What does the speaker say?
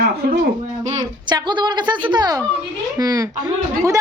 চাকু তোমার কাছে আছে তো? হুম।